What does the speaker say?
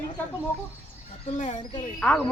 ఆగు.